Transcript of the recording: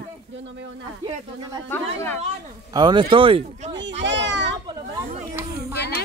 Yo no veo nada. ¿A dónde estoy? Ni idea.